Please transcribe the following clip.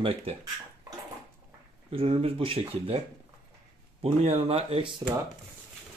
Ürünümüz bu şekilde. Bunun yanına ekstra.